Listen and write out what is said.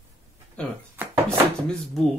Evet. Bir setimiz bu.